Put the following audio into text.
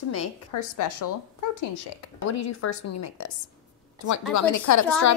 To make her special protein shake. What do you do first when you make this? Do you want me to cut up the strawberries?